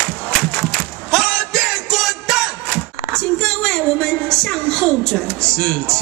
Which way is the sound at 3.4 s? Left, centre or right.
Centre.